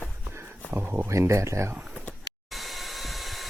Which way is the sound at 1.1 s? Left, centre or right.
Right.